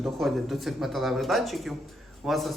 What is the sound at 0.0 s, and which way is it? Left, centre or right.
A man's voice, centre.